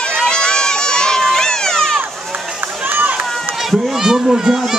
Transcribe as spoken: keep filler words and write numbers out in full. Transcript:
Fans, one more time.